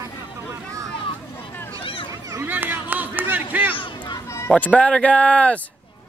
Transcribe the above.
Be ready, Outlaws. Be ready, Camp. Watch your batter, guys.